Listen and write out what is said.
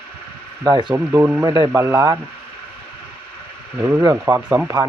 ได้สมดุลไม่ได้ balance หรือเรื่องความสัมพันธ์